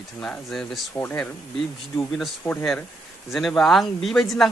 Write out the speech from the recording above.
बिथाङा जे बे shirt hair, बे video बेना shirt hair, जेनेबा आं बेबायदि।